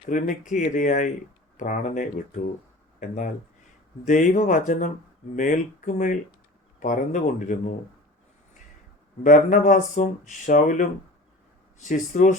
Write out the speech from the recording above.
കൃമിക്ക് ഇരയായി പ്രാണനെ വിട്ടു. എന്നാൽ ദൈവവചനം മേൽക്കുമേൽ പരന്നുകൊണ്ടിരുന്നു. ബർന്നബാസും ശൗലും ശുശ്രൂഷ.